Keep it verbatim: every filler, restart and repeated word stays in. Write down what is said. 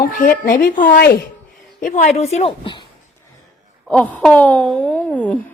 องเพชรไหนพี่พลอย พี่พลอยดูสิลูก โอ้โห